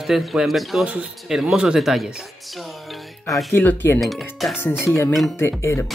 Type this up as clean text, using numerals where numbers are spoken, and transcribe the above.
Ustedes pueden ver todos sus hermosos detalles. Aquí lo tienen, está sencillamente hermoso.